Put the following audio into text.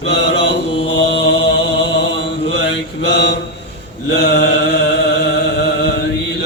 Allahu Ekber. La.